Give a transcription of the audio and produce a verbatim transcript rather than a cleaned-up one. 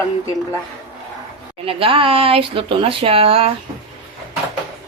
Lang yung timpla. Ayan na guys, luto na siya.